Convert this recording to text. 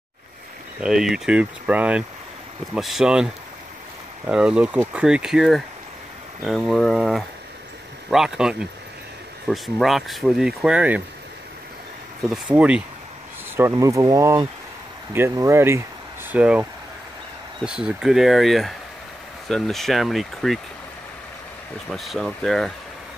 Hey YouTube, it's Brian with my son at our local creek here, and we're rock hunting for some rocks for the aquarium for the 40. Starting to move along, getting ready. So this is a good area. It's in the Neshaminy Creek. There's my son up there.